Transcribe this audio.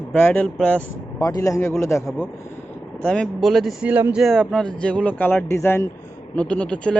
Bridal plus party লেহেঙ্গাগুলো দেখাবো। তা আমি বলে দিচ্ছিলাম যে আপনার যেগুলো কালার ডিজাইন নতুন নতুন চলে।